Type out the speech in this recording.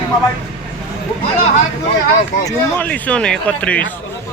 4431.